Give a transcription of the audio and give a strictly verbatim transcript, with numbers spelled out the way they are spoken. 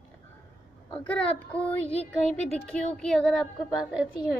अगर आपको ये कहीं पे दिखी हो कि अगर आपके पास ऐसी है।